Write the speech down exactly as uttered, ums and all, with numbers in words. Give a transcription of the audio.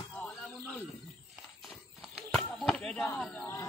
Wala mo nol.